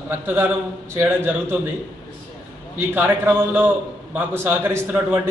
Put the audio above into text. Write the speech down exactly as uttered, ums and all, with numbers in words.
రక్తదానం చేయడం జరుగుతుంది. ఈ కార్యక్రమంలో మాకు సహకరిస్తున్నటువంటి.